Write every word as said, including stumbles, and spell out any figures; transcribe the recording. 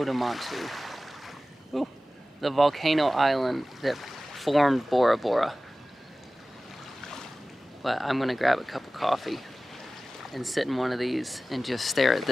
Motu. Ooh, the volcano island that formed Bora Bora. But I'm gonna grab a cup of coffee and sit in one of these and just stare at this.